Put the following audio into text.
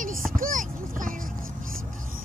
It's good. You.